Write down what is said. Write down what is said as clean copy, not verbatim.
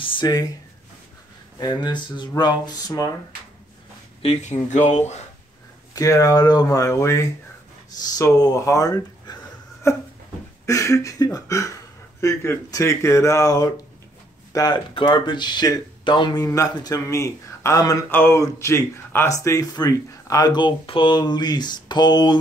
Say, and this is Ralph Smart. He can go get out of my way so hard. He can take it out. That garbage shit don't mean nothing to me. I'm an OG. I stay free. I go police. Police.